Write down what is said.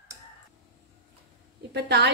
இப்போ